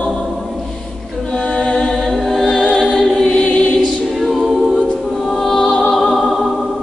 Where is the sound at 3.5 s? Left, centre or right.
Left.